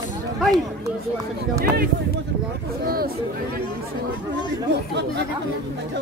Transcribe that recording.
Ay!